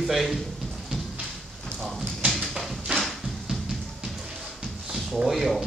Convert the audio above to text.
非啊，所有。